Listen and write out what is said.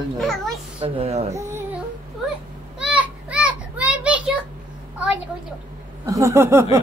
伸佢啊！